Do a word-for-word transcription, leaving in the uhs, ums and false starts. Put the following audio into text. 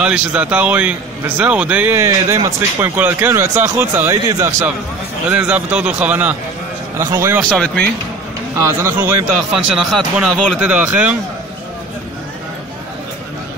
נראה לי שזה אתה רועי, וזהו, די, די מצחיק פה עם כל ה... כן, הוא יצא החוצה, ראיתי את זה עכשיו. לא יודע אם זה היה בטעות או בכוונה. אנחנו רואים עכשיו את מי? אה, אז אנחנו רואים את הרחפן שנחת, בואו נעבור לתדר אחר.